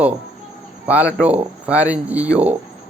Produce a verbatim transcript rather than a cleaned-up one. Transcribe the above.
పాలటో ఫారింజియో.